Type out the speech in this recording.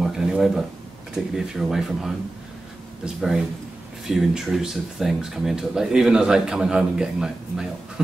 Working anyway, but particularly if you're away from home, there's very few intrusive things coming into it. Like even as like coming home and getting like mail.